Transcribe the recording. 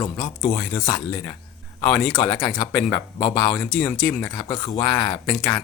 ล่มรอบตัวเฮนเดอร์สันเลยนะ เอาอันนี้ก่อนแล้วกันครับ เป็นแบบเบาๆ น้ำจิ้มน้ำจิ้มนะครับ ก็คือว่าเป็นการ